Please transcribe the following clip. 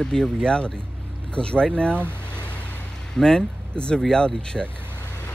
Be a reality, because right now, men, this is a reality check.